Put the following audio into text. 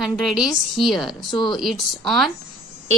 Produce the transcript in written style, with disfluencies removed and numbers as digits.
100 is here. So it's on.